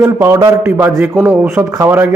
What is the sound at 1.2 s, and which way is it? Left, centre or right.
Speech, centre.